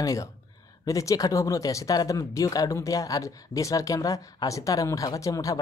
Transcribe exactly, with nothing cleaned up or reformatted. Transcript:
नुई दो नुई दो चेक खटु हबनु ते सेता रे दम डियो का उडुंग तिया और डीएसएलआर कैमरा और सेता रे मुठा का चे मुठा।